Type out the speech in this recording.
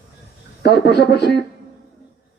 তার পাশাপাশি।